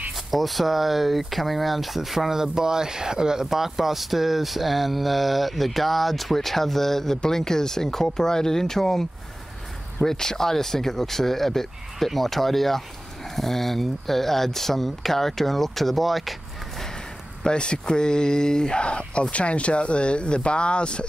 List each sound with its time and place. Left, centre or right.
0.3 s speech: centre
10.0 s speech: centre
17.4 s speech: left